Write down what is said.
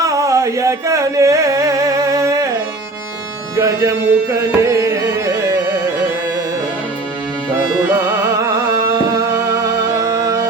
ಗಜಮುಖನೇ ಕರುಣಾ.